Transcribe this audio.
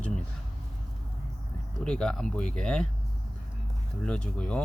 줍니다. 뿌리가 안 보이게 돌려주고요.